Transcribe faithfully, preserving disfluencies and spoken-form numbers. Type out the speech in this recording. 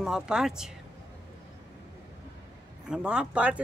A maior parte, a maior parte.